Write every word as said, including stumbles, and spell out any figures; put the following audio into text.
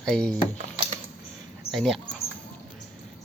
ไอ ไอเนี่ย